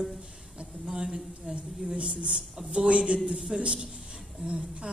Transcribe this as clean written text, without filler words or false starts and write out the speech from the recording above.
At the moment, the US has avoided the first part.